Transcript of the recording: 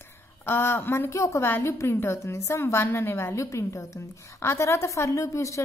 మనకి ఒక value print అవుతుంది, సమ్ 1 అనే వాల్యూ ప్రింట్ అవుతుంది. ఆ తర్వాత for loop use.